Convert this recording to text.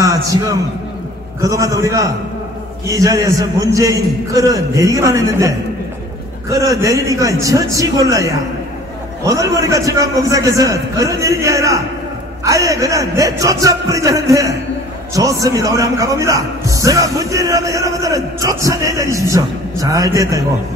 지금 그동안 우리가 이 자리에서 문재인 끌어내리기만 했는데 끌어내리니까 처치곤란이야. 오늘 보니까 정광 목사께서 끌어내리는 게 아니라 아예 그냥 내쫓아버리자는데 좋습니다. 우리 한번 가봅니다. 제가 문재인이라면 여러분들은 쫓아내버리십시오. 잘 됐다 이거.